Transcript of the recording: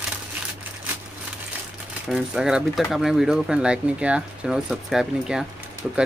Friends अगर अभी तक आपने वीडियो को फ्रेंड लाइक नहीं किया, चैनल को सब्सक्राइब नहीं किया तो कर।